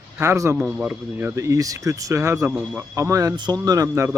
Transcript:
Her zaman var bu dünyada. İyisi kötüsü her zaman var. Ama yani son dönemlerde